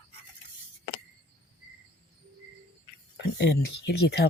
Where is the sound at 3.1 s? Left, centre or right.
Left.